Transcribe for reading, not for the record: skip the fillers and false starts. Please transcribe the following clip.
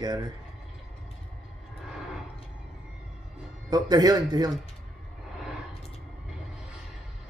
Scatter. Oh, they're healing, they're healing.